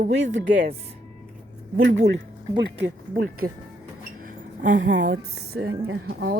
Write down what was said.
With gas. Буль-буль, бульки, бульки. Ага, оце ні. А.